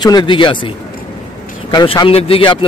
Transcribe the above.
পিছনের দিকে আছি, কারণ সামনের দিকে আপনার।